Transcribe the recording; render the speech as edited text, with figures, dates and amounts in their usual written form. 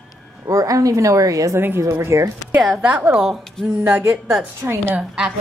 Or I don't even know where he is. I think he's over here. Yeah, that little nugget that's trying to act